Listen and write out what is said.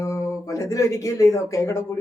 കൊല്ലത്തിലൊരിക്കലല്ലേ ഇതൊക്കെ കൂടെ കൂടി.